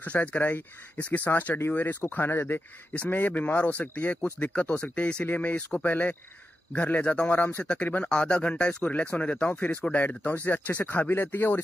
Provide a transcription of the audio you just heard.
Exercise कराई, इसकी सांस चढ़ी हुई है, इसको खाना दे दे, इसमें ये बीमार हो सकती है, कुछ दिक्कत हो सकती है, इसीलिए मैं इसको पहले घर ले जाता हूँ आराम से, तकरीबन आधा घंटा इसको रिलैक्स होने देता हूँ, फिर इसको डाइट देता हूँ। इसे अच्छे से खा भी लेती है और।